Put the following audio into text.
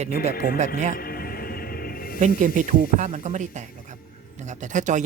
นิ้วแบบผมแบบเนี้ย เล่นเกม Play 2ภาพมันก็ไม่ได้แตกหรอกครับนะครับ แต่ถ้าจอ